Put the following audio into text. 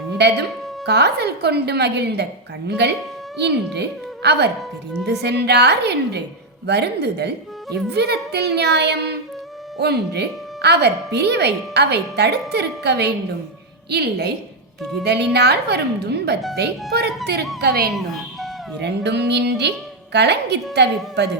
கண்டதும் காதல் கொண்டு மகிழ்ந்த கண்கள் இன்று அவர் பிரிந்து சென்றார் என்று வருந்துதல் எவ்விதத்தில் நியாயம்? ஒன்று, அவர் பிரிவை அவை தடுத்திருக்க வேண்டும். இல்லை, பிரிதலினால் வரும் துன்பத்தை பொறுத்திருக்க வேண்டும். இரண்டும் இன்றி கலங்கித் தவிப்பது.